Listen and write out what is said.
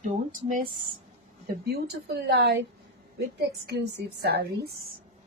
Don't miss the beautiful live with exclusive saris.